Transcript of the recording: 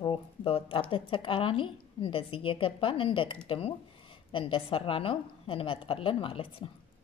በወጣበት ተቃራኒ እንደዚህ እየገባን እንደ ቅድሙ እንደሰራ ነው እንመጣለን ማለት ነው።